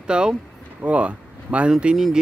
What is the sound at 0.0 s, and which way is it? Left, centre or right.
Speech, centre.